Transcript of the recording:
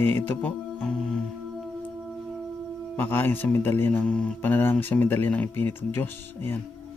Ito po ang pakain sa medalya ng panalangin sa medalya ng Infinito Diyos. Ayan.